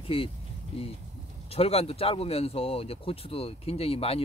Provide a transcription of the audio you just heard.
이렇게 이 절간도 짧으면서 이제 고추도 굉장히 많이.